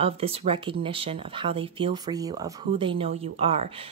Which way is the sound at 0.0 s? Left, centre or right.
Centre.